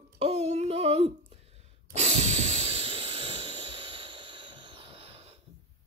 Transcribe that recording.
Oh no.